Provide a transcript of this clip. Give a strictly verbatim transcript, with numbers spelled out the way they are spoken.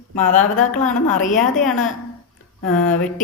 മാതാപിതാക്കളാണെന്ന് അറിയാതെയാണ് വെട്ടി.